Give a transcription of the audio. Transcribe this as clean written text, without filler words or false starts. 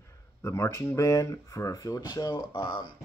The marching band for a field show.